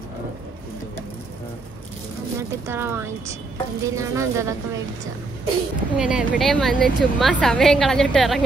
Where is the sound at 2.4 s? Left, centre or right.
Centre.